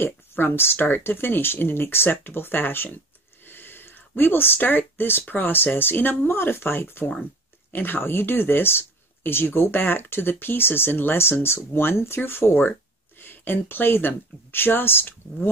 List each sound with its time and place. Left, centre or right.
0.0 s speech: left
3.4 s a sound: left
5.3 s speech: left